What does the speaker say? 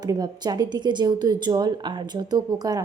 বাপ, চারিদিকে যেহেতু জল আর যত প্রকার।